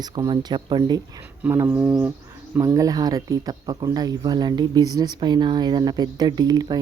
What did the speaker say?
చేసుకోమని చెప్పండి. మనము మంగళహారతి తప్పకుండా ఇవ్వాలండి. బిజినెస్ పైన ఏదన్నా పెద్ద డీల్ పైన.